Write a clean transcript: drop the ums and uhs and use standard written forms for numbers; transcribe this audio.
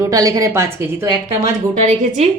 Total এখানে 5 KG. তো একটা মাছ গোটা রেখেছি।